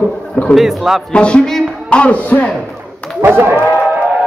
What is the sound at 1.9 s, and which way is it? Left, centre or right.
Music, centre.